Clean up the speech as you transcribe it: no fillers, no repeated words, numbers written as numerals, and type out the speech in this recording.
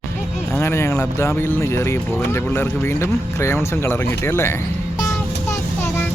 അങ്ങനെ ഞങ്ങൾ അബുദാബിയിൽ നിന്ന് കയറിയപ്പോൾ എന്റെ പിള്ളേർക്ക് വീണ്ടും ക്രയോൺസും കളറും കിട്ടിയല്ലേ?